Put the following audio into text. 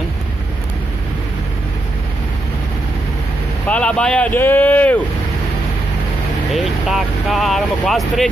Fala, Baianão! Eita caramba, quase 3.